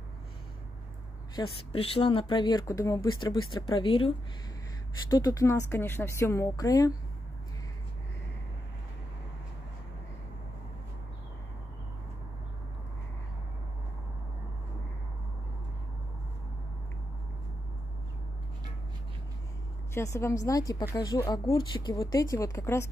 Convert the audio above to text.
Сейчас пришла на проверку, думаю, быстро-быстро проверю. Что тут у нас, конечно, все мокрое. Сейчас я вам, знаете, покажу огурчики вот эти вот как раз.